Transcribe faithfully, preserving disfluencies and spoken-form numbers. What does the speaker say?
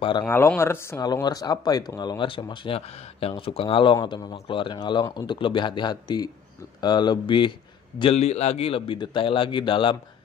Para ngalongers, ngalongers apa itu ngalongers ya, maksudnya yang suka ngalong atau memang keluarnya ngalong, untuk lebih hati-hati, eh, lebih jeli lagi, lebih detail lagi dalam.